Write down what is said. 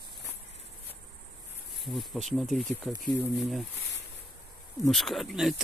Вот посмотрите, какие у меня мускатные.